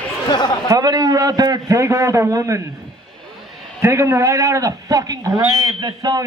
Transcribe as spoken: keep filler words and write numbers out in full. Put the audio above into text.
How many of you out there dig older women? Dig them right out of the fucking grave. This song.